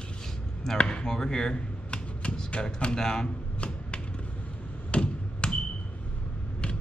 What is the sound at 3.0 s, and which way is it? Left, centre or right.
Speech, centre.